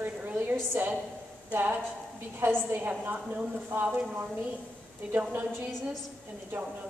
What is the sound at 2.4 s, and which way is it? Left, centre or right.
Speech, right.